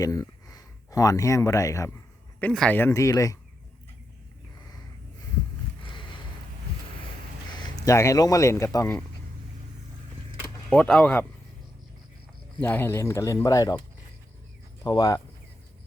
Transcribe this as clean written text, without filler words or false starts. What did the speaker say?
น ฮ้อนแฮงบ่ได้ครับ เป็นไข้ทันทีเลย อยากให้ลงมาเล่นก็ต้อง อดเอาครับ อยากให้เล่นก็เล่นบ่ได้ดอก เพราะว่า